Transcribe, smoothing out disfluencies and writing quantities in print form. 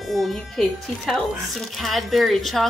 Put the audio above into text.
Little UK tea towels, some Cadbury chocolate.